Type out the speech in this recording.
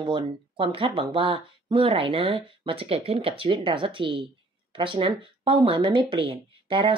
วล ความคาดหวังว่าเมื่อไหร่นะมันจะเกิดขึ้นกับชีวิตเราสักที เพราะฉะนั้นเป้าหมายมันไม่เปลี่ยน แต่เรา